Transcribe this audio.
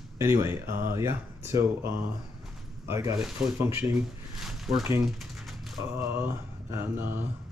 Anyway, yeah, so I got it fully functioning, working, and